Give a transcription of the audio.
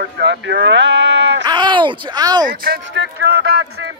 Up your ass. Ouch! Ouch! You can stick your vaccine.